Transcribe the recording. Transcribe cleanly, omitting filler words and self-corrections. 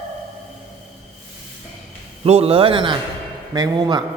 รูดเลยนั่นน่ะ แมงมุมอ่ะ